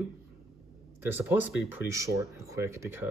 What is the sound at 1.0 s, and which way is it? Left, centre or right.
Speech, centre.